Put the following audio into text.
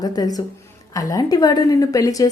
తెలుసు. అలాంటి వాడు నిన్ను పెళ్లి.